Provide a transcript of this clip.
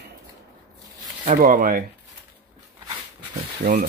I bought my,